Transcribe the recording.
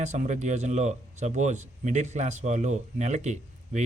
సమృద్ధి యోజనలో suppose middle class వాళ్ళు నెలకి 1000